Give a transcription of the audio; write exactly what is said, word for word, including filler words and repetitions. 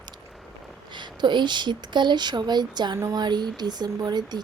তো এই শীতকালে সবাই জানুয়ারি ডিসেম্বরের দিকে।